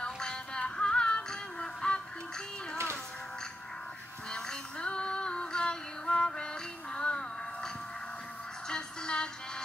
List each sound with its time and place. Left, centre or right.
0.0 s synthetic singing: centre
4.3 s female singing: centre
8.6 s music: centre